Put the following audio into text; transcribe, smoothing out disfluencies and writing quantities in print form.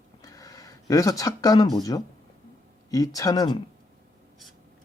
여기서 차가는 뭐죠? 이 차는